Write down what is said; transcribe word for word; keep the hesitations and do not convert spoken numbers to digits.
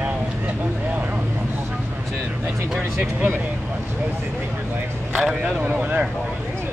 It's a nineteen thirty-six Plymouth. I have another one over there.